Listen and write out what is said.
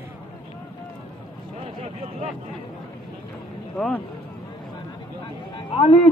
علی.